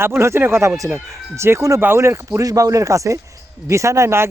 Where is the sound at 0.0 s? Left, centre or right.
Right.